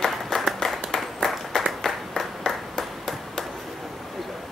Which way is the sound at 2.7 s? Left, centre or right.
Centre.